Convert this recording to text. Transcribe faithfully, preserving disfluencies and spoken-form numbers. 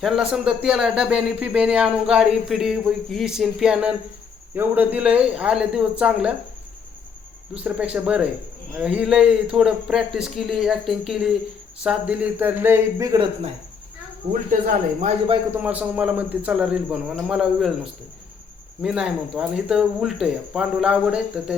ह्यांना समजा त्याला डब्याने फिब्याने आणून गाडी फिडी इसीन फॅनन एवढं दिलंय, आले दिवस चांगलं, दुसऱ्यापेक्षा बरं आहे. ही लय थोडं प्रॅक्टिस केली, ॲक्टिंग केली, साथ दिली तर लय बिघडत नाही. उलट झालंय. माझी बायको तुम्हाला सांगू, मला म्हणते चला रील बनवू, आणि मला वेळ नसतो, मी नाही म्हणतो. आणि इथं उलट आहे, पांडूला आवड आहे तर.